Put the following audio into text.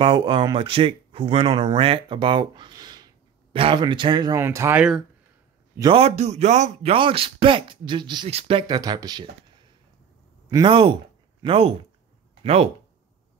About a chick who went on a rant about having to change her own tire. Y'all expect, just expect that type of shit. No, no, no.